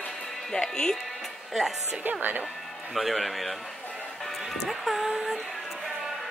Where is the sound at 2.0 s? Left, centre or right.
Right.